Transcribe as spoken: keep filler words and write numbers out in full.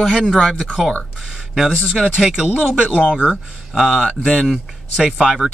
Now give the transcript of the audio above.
Go ahead and drive the car. Now this is gonna take a little bit longer uh, than say five or